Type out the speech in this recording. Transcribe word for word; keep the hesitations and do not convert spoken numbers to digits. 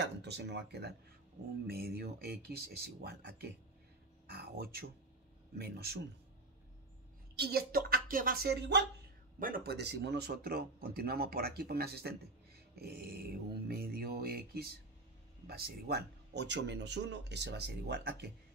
Entonces me va a quedar un medio x es igual a ¿qué? A ocho menos uno. ¿Y esto a qué va a ser igual? Bueno, pues decimos nosotros, continuamos por aquí, pues mi asistente. Eh, un medio x va a ser igual. ocho menos uno, ese va a ser igual a ¿qué?